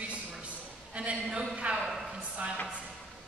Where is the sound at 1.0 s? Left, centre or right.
Right.